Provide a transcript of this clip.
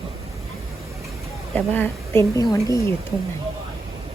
แต่ว่าเต็นท์พี่ฮอนดี้อยู่ตรงไหน?